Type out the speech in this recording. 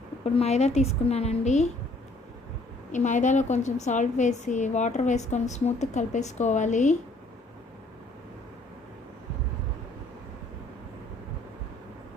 ఇప్పుడు మైదా తీసుకున్నానండి. ఈ మైదాలో కొంచెం సాల్ట్ వేసి వాటర్ వేసుకొని స్మూత్గా కలిపేసుకోవాలి.